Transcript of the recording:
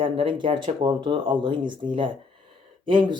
Gerçek oldu Allah'ın izniyle. En güzel.